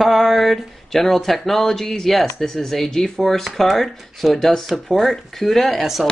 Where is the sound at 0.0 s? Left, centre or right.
Centre.